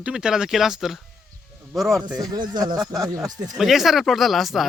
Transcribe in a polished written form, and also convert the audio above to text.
तुम्ही त्याला जर केला असतं तर? बरं वाटतंय. सगळंच झालं असतं ना व्यवस्थित. म्हणजे एकसारखा प्लॉट झाला असता.